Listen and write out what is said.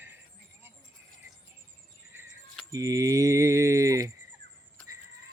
এ।